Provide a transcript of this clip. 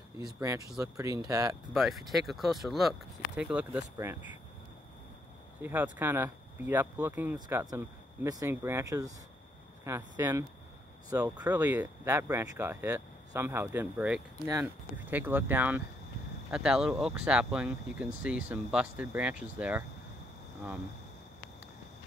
These branches look pretty intact, but if you take a closer look, take a look at this branch. See how it's kind of beat up looking? It's got some missing branches. It's kind of thin. So clearly that branch got hit. Somehow it didn't break. And then if you take a look down at that little oak sapling, you can see some busted branches there.